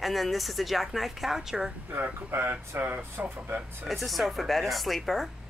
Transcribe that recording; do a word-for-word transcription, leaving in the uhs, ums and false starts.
And then this is a jackknife couch, or? Uh, uh, it's a sofa bed. It's a, it's a sofa bed, yeah. A sleeper.